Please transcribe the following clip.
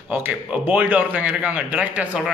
Okay, போல்டாக ஒருத்தங்க இருக்காங்க, டிரெக்டாக சொல்கிறாங்க.